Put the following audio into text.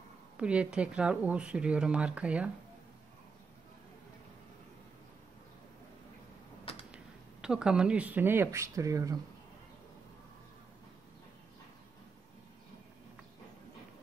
Buraya tekrar U sürüyorum arkaya. Tokamın üstüne yapıştırıyorum.